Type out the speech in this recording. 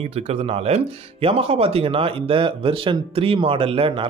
இருக்கிறதுனால யமஹா பார்த்தீங்கன்னா இந்த வெர்ஷன் 3 மாடலில்.